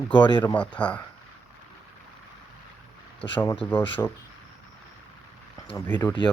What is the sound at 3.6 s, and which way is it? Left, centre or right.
Speech, centre.